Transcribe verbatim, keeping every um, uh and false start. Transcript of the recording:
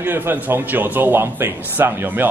月份从九州往北上，有没有？